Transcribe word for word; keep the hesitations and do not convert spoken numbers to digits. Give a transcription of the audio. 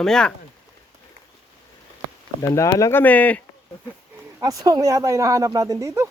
Mamaya. Dandaan lang kami. Aswang na yata hinahanap natin dito.